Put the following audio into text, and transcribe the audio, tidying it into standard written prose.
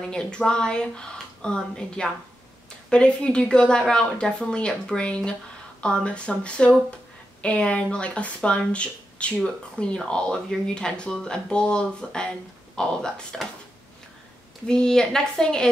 Letting it dry, and yeah. But if you do go that route, definitely bring some soap and like a sponge to clean all of your utensils and bowls and all of that stuff. The next thing